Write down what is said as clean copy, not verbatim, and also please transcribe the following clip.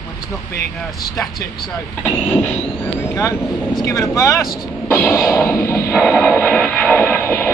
When it's not being static. So there we go. Let's give it a burst.